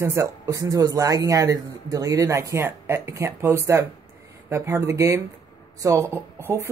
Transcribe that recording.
Since it was lagging, I had to delete it, and I can't post that part of the game. So hopefully.